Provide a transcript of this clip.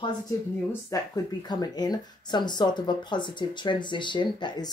Positive news that could be coming in, some sort of a positive transition that is